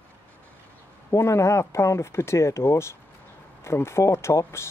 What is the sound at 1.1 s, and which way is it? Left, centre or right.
Speech, left.